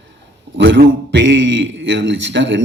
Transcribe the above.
வெறும் பேய் இருந்துச்சுன்னா.